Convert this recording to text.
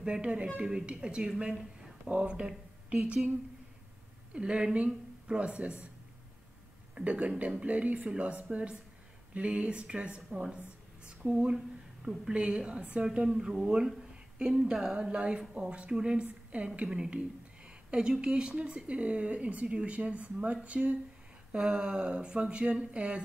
Better activity achievement of the teaching learning process. The contemporary philosophers lay stress on school to play a certain role in the life of students and community. Educational institutions much function as